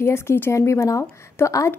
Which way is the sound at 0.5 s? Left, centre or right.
Left.